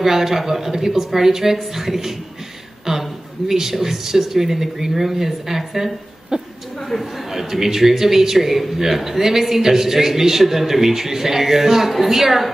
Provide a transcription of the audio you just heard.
Rather talk about other people's party tricks. Like Misha was just doing in the green room his accent. Dimitri? Dimitri. Yeah. Has anybody seen Dimitri? Has Misha done Dimitri for you guys? Fuck, we are.